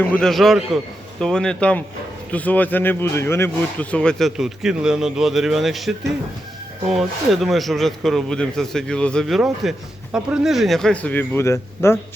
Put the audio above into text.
Буде жарко, то вони там тусуватися не будуть, вони будуть тусуватися тут. Кинули воно два дерев'яних щити. От, я думаю, що вже скоро будемо це все діло забирати. А приниження хай собі буде. Да?